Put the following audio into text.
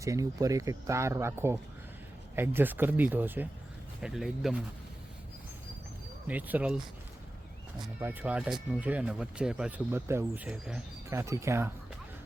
એની ઉપર એક એક તાર આખો એડજસ્ટ કરી દીધો છે, એટલે એકદમ નેચરલ. અને પાછું આ ટાઈપનું છે અને વચ્ચે પાછું બતાવ્યું છે કે ક્યાંથી ક્યાં.